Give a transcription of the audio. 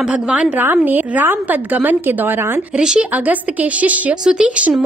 भगवान राम ने राम पद गमन के दौरान ऋषि अगस्त के शिष्य सुतीक्ष्ण